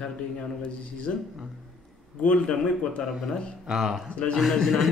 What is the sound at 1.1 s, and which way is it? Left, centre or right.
Speech, left.